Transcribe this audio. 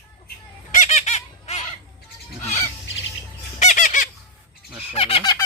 মাশাআল্লাহ।